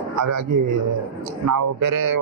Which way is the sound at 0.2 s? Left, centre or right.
Right.